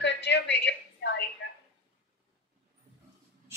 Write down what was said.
Cut रही है, video नहीं आ रही है।